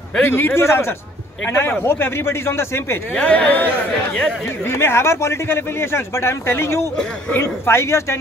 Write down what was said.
We need these answers. And I hope everybody is on the same page. We may have our political affiliations, but I am telling you, in 5 years, 10